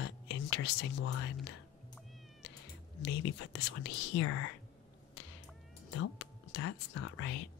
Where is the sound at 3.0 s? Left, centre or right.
Left.